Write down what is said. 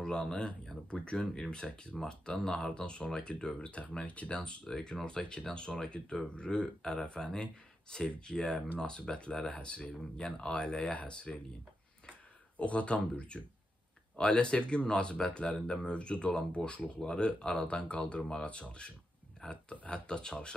Sonranı, yəni bu gün 28 martdan nahardan sonrakı dövrü, təxminən 2-dən günorta 2-dən sonrakı dövrü, ərəfəni sevgiyə, münasibətlərə həsr eləyin, yəni ailəyə həsr eləyin. Oxatan bürcü. Ailə sevgi münasibətlərində mövcud olan boşluqları aradan qaldırmağa çalışın. Hətta çalışa.